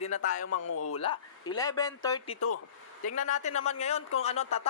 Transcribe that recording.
Na tayo manghuhula. 11:32. Tingnan natin naman ngayon kung ano tatak.